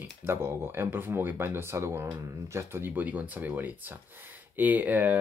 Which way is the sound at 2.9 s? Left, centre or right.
Centre.